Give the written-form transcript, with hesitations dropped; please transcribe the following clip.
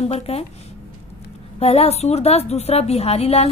Number का है। पहला सूरदास, दूसरा बिहारी लाल।